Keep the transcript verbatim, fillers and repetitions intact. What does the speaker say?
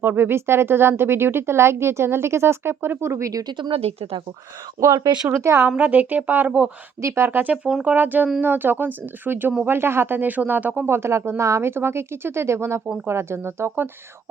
পর্বে বিস্তারিত জানতে ভিডিওটিতে লাইক দিয়ে চ্যানেলটিকে সাবস্ক্রাইব করে পুরো ভিডিওটি তোমরা দেখতে থাকো। গল্পের শুরুতে আমরা দেখতে পারবো দীপার কাছে ফোন করার জন্য যখন সূর্য মোবাইলটা হাতে নিয়ে সোনা তখন বলতে লাগলো, না আমি তোমাকে কিছুতে দেবো না ফোন করার জন্য। তখন।